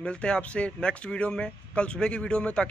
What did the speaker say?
मिलते हैं आपसे नेक्स्ट वीडियो में, कल सुबह की वीडियो में, ताकि।